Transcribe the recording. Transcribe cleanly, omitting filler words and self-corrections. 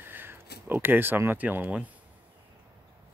Okay, so I'm not the only one.